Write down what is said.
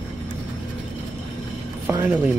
Finally